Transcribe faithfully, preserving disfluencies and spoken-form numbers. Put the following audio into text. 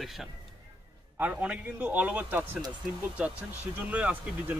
আর অনেকে কিন্তু all over চাচ্ছেন না, সিম্পল চাচ্ছেন, সেজন্যই আজকে ডিজাইন।